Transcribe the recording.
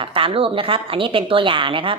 ตามรูปนะครับ อันนี้เป็นตัวอย่างนะครับ